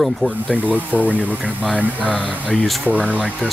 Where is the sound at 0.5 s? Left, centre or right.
Right.